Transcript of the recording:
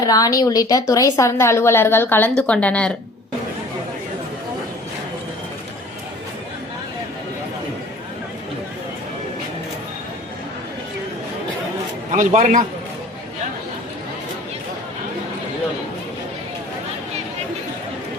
ராணி உள்ளிட்ட துறை சார்ந்த அலுவலர்கள் கலந்து கொண்டனர். கொஞ்சம் பாருண்ணா.